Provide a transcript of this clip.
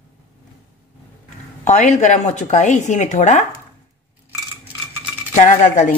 Oil गरम हो चुका है, इसी में थोड़ा चना दाल डालेंगे।